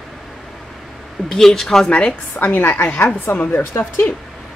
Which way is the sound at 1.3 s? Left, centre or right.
Centre.